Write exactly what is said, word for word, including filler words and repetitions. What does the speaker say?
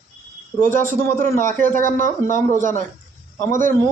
রোজা শুধুমাত্র না খেয়ে থাকার নাম নাম রোজা নয়। আমাদের মুখ।